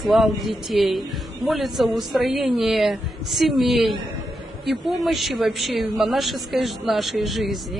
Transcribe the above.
Слал детей, молится о устроении семей и помощи вообще в монашеской нашей жизни.